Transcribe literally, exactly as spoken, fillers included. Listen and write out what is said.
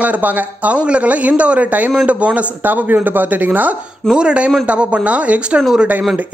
இருப்பாங்க. அவங்களுக்கெல்லாம் இந்த ஒரு diamond bonus top up event பார்த்துட்டிங்கன்னா நூறு diamond top up பண்ணால் எக்ஸ்ட்ரா நூறு டைமண்ட்.